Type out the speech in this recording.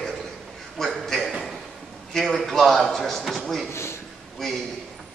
With debt. Here at Glide just this week, we